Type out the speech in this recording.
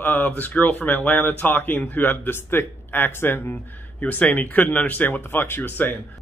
Of this girl from Atlanta talking who had this thick accent, and he was saying he couldn't understand what the fuck she was saying.